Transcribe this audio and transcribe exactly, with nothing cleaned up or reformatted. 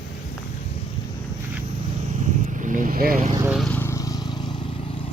อีกหนึ่งแก้วนะครับผม